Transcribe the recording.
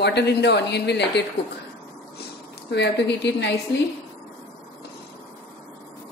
Water in the onion, we let it cook. So we have to heat it nicely.